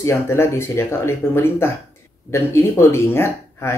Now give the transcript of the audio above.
yang telah disediakan oleh pemerintah. Dan ini perlu diingat,